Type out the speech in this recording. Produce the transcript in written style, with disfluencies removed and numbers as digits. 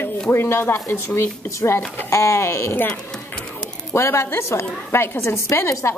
We know that it's read A. Not. What about this one? Right, because in Spanish that